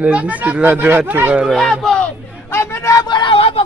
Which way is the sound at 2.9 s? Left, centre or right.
Left.